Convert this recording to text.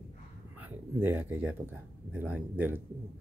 De aquella época, del